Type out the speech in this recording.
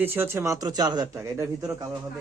দিচ্ছি হচ্ছে মাত্র 4000 টাকা। এটার ভিতরে কালার হবে।